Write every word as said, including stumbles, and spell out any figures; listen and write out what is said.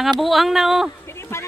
Mga buang na oh.